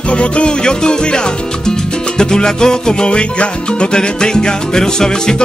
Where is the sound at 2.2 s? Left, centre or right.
Left.